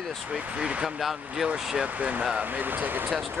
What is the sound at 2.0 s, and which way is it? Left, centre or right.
Speech, right.